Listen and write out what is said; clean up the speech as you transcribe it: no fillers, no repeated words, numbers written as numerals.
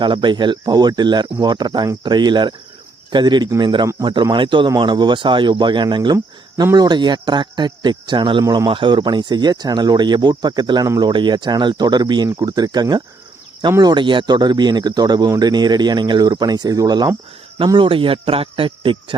கலப்பைகள், power tiller, water tank, trailer, கதிரடிக்கும் இயந்திரம் மற்றும் அனைத்து விதமான விவசாய உபகரணங்களும் நம்மளுடைய tractor tech channel மூலமாக விற்பனை செய்ய சேனலுடைய போர்ட் பக்கத்தில் நம்மளுடைய சேனல் தொடர்பு எண் கொடுத்துருக்காங்க. நம்மளுடைய தொடர்பு எண்ணுக்கு தொடர்பு கொண்டு நேரடியாக நீங்கள் விற்பனை செய்து கொள்ளலாம். நம்மளுடைய டிராக்டர் டெக்.